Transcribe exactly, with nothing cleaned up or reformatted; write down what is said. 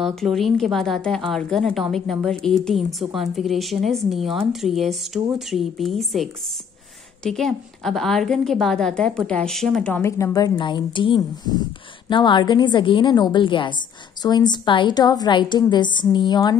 Chlorine के बाद आता है argon, atomic number eighteen. So configuration is neon three s two three p six. ठीक है, अब argon के बाद आता है potassium, atomic number nineteen. Now argon is again a noble gas. So in spite of writing this neon.